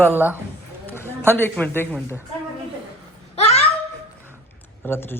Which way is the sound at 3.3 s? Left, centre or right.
Centre.